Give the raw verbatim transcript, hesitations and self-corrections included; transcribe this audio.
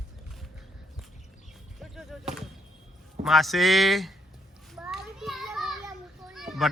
માસી.